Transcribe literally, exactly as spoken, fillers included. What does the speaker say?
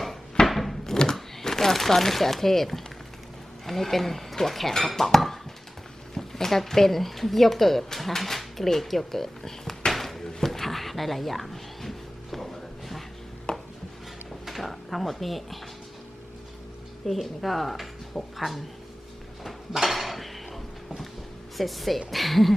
ก็ซอสมะเขือเทศ อันนี้เป็นถั่วแขกกระป๋อง นี่ก็เป็นโยเกิร์ตนะคะเกรกโยเกิร์ตค่ะหลายๆอย่างค่ะก็ทั้งหมดนี้ ที่เห็นก็หกพันบาท เศษเศษๆ